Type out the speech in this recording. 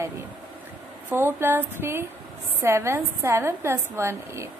4 plus 3 7, 7 plus 1 8.